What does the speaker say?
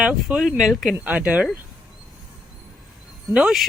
Have full milk in udder. No.